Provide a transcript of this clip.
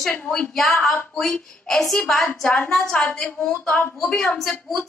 हो या आप कोई ऐसी बात जानना चाहते हो तो आप वो भी हमसे पूछ।